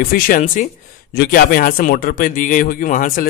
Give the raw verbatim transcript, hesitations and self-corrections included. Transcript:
Efficiency जो कि आप यहाँ से मोटर पे दी गई होगी वहाँ से ले।